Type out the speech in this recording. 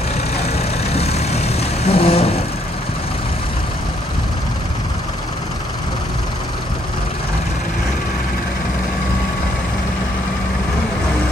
(no speech)